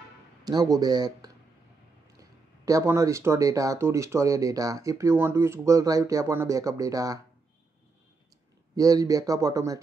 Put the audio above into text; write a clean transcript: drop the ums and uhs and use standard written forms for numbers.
Now go back. Tap on a restore data to restore your data. If you want to use Google Drive, tap on a backup data. Here you backup automatically.